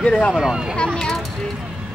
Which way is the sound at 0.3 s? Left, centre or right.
Centre.